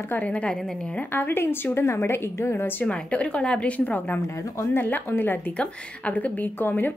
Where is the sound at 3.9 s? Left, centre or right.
Left.